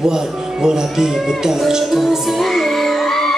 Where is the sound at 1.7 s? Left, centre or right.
Centre.